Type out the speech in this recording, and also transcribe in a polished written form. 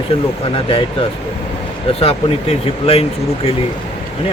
लोकांना द्यायचं असतं. जसं आपण इथे झिपलाईन सुरू केली आणि.